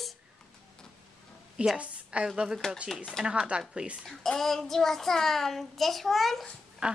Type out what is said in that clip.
Yes, I would love a grilled cheese and a hot dog, please. And do you want some this one?